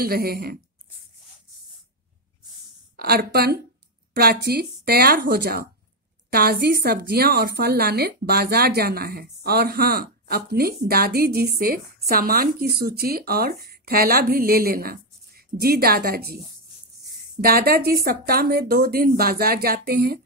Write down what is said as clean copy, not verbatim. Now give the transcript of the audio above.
रहे हैं। अर्पण, प्राची तैयार हो जाओ, ताज़ी सब्जियां और फल लाने बाजार जाना है। और हाँ, अपनी दादी जी से सामान की सूची और थैला भी ले लेना। जी दादाजी। दादाजी सप्ताह में 2 दिन बाजार जाते हैं।